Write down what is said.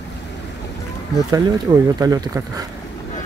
Вертолет, ой, вертолеты как их.